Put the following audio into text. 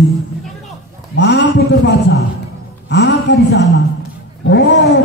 Mampu terbaca. Angka di sana. Oh.